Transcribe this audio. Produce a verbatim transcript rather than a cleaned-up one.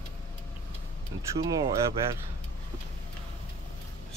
And two more airbag.